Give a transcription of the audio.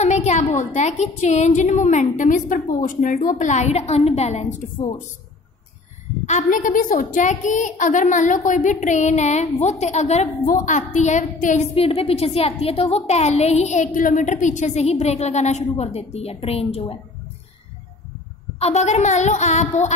हमें क्या बोलता है कि change in momentum is proportional to applied unbalanced force. आपने कभी सोचा है कि अगर मान लो कोई भी ट्रेन है, वो अगर वो आती है तेज स्पीड पे पीछे से आती है तो वो पहले ही 1 किलोमीटर पीछे से ही ब्रेक लगाना शुरू कर देती है ट्रेन जो है। अब अगर मान लो आप हो,